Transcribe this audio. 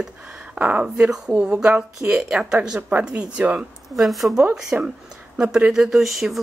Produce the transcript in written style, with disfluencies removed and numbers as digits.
Вверху в уголке, а также под видео в инфобоксе. На предыдущий